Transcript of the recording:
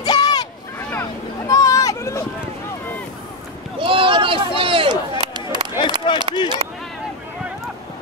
Come on! Oh, nice save! Nice try, Pete!